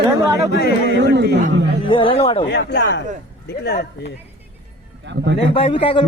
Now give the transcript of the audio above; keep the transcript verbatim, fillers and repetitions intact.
Run वाढव, run वाढव. आता बाई काय करू?